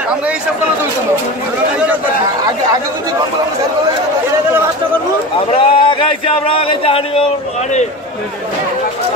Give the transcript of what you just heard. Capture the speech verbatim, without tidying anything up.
আমরা এইসব করলে তো হইতো না। আগে আগে যদি কম আমরা আমরা আগাইছি, আমরা আগাইছি, হানি হানি।